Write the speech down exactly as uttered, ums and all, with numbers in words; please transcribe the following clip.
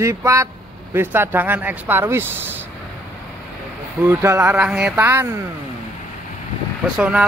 Jipat bis cadangan ex Parwis. Budal arah ngetan. Pesona.